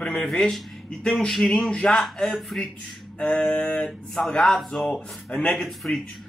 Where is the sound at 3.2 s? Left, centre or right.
Left.